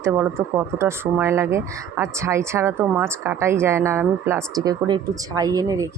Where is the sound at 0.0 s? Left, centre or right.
Centre.